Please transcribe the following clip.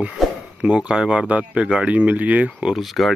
मौका वारदात पे गाड़ी मिली है और उस गाड़ी।